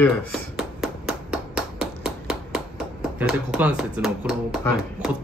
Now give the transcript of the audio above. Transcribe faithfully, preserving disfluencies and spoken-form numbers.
です。大体股関節のこの、はい。